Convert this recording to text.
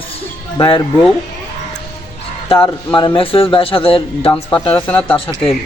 ভাইয়ের বউ, তার মানে ম্যাক্সওয়েল ভাইয়ের সাথে ডান্স পার্টনার আছে না, তার সাথে।